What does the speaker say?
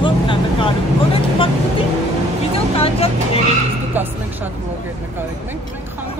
Վլոգն է նկարում։ Գոնե հիմա պիտի վիդեոն կանջատի երևից, դուք ասում եք շատ վլոգեր նկարեք։ Մենք խանգում։